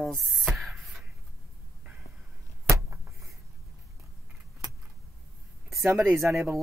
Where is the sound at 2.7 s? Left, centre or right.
Right.